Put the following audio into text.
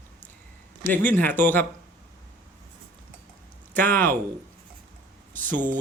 เลขวินหาตัวครับ 9 0